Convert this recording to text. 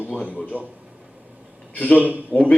요구한 거죠. 주전